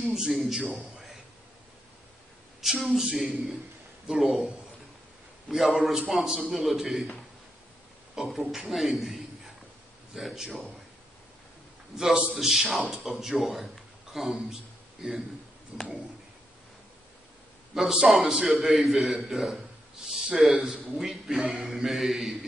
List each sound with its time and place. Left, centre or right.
0.0 s a man's voice: centre
2.6 s a man's voice: centre
5.5 s a man's voice: centre
8.1 s a man's voice: centre
11.9 s a man's voice: centre
15.7 s a sound: right
17.7 s a man's voice: centre